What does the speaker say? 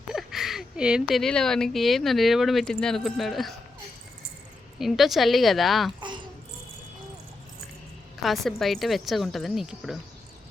ఏం తెలియలే వానికి, ఏం నన్ను నిలబడి పెట్టింది అనుకుంటున్నాడు. ఇంట్లో చలి కదా, కాసేపు బయట వెచ్చగా ఉంటుందని నీకు ఇప్పుడు.